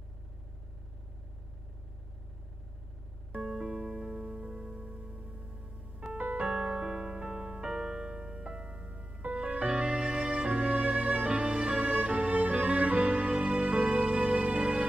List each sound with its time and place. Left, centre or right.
3.3 s music: right
6.1 s music: right
6.4 s music: right